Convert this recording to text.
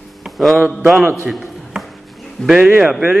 Данъците. Берия.